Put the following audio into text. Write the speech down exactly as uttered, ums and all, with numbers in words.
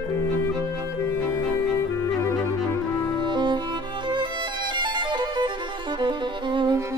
(no speech)